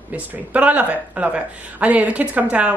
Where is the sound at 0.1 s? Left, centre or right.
Centre.